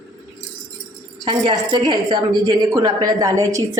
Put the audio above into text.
छान जास्त घ्यायचा, म्हणजे जेणेकरून आपल्याला दाण्याची.